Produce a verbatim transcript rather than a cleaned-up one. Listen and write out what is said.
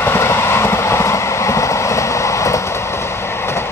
(no speech)